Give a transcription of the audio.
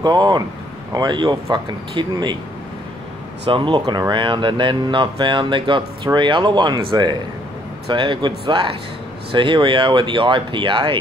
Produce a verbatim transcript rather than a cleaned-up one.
Gone. I went, you're fucking kidding me. So I'm looking around, and then I found they got three other ones there. So how good's that? So here we are with the I P A.